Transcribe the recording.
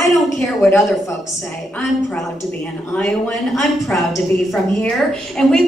I don't care what other folks say. I'm proud to be an Iowan. I'm proud to be from here. And we've